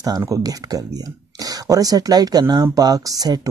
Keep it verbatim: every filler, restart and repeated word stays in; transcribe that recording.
को गिफ्ट कर दिया और इस सैटेलाइट का नाम पाक सेट।